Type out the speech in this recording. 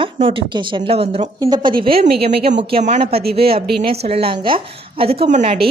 நோட்டிஃபிகேஷனில் வந்துடும். இந்த பதிவு மிக மிக முக்கியமான பதிவு அப்படின்னே சொல்லலாங்க. அதுக்கு முன்னாடி